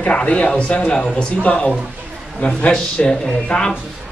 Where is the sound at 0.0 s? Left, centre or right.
Left.